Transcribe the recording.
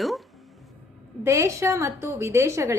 ದೇಶ ಮತ್ತು ವಿದೇಶಗಳಲ್ಲಿ.